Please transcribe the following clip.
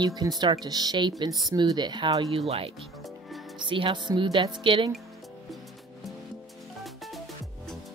You can start to shape and smooth it how you like. See how smooth that's getting?